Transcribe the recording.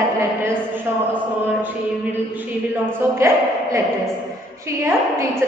Letters, so she will also get letters. Here teacher.